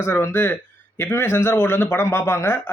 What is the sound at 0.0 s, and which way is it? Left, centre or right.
A man's voice, left.